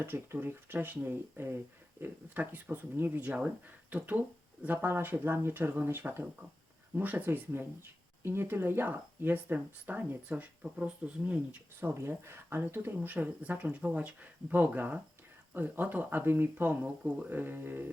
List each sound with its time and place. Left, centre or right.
0.0 s speech: right
11.9 s speech: right